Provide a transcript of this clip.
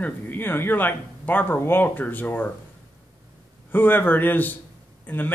Interview. You know, you're like Barbara Walters or whoever it is in the